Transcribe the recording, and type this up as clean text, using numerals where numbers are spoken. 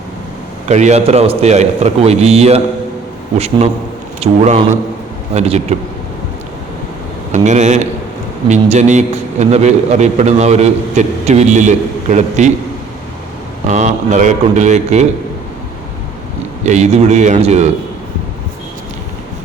കഴിയാത്തൊരവസ്ഥയായി. അത്രക്ക് വലിയ ഉഷ്ണം, ചൂടാണ് അതിന്റെ ചുറ്റും. അങ്ങനെ മിഞ്ചനീക്ക് എന്ന അറിയപ്പെടുന്ന ഒരു തെറ്റുവില്ലിൽ കിടത്തി ആ നരകക്കുണ്ടിലേക്ക് എയ്തു വിടുകയാണ് ചെയ്തത്.